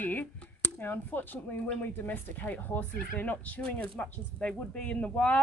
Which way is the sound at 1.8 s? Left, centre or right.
Left.